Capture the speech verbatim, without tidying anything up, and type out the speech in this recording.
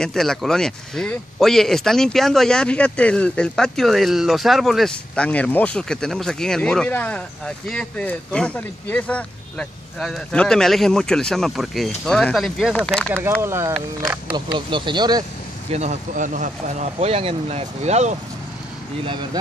De la colonia. Sí. Oye, están limpiando allá, fíjate, el, el patio de los árboles tan hermosos que tenemos aquí en el sí, muro. Mira, aquí este, toda esta limpieza. La, la, no te me alejes mucho, Lezama, porque... Toda esta limpieza se ha encargado la, los, los, los, los señores que nos, nos, nos apoyan en el cuidado. Y la verdad...